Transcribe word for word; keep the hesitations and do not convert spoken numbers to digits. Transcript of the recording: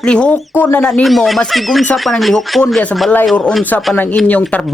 Lihokon na na nimo maski unsa pa nang lihokon diya sa balay or unsa pa nang inyong trabaho.